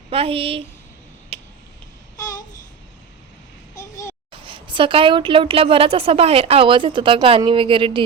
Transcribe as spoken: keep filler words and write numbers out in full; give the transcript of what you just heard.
माही. सकाळी उठल्या उठल्या बराच असा बाहेर आवाज येत होता, गाणी वगैरे.